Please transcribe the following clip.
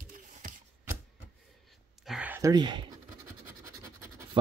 All right, 38.